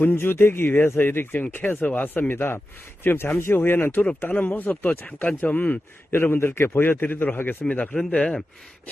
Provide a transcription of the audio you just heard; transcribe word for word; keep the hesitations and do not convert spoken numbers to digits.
분주되기 위해서 이렇게 지금 캐서 왔습니다. 지금 잠시 후에는 두릅 따는 모습도 잠깐 좀 여러분들께 보여드리도록 하겠습니다. 그런데.